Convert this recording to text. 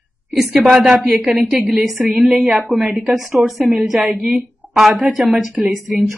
इसके बाद आप ये करें कि ग्लिसरीन लें, ये आपको मेडिकल स्टोर से मिल जाएगी। आधा चम्मच ग्लिसरीन।